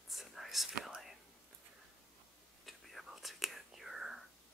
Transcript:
It's a nice feeling to be able to get your